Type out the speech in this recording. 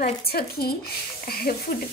পারছো কি।